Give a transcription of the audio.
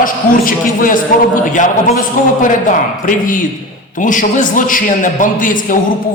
Ваш Курчик і ви скоро буде. Я обов'язково передам. Привіт. Тому що ви злочинне, бандитське угрупування.